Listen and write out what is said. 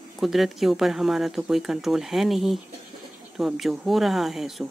कुदरत के ऊपर हमारा तो कोई कंट्रोल है नहीं, तो अब जो हो रहा है सो।